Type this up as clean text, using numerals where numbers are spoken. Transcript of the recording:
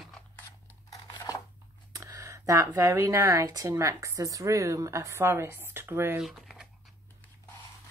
That very night in Max's room a forest grew.